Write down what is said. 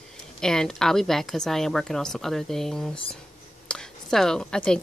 And I'll be back because I am working on some other things. So I thank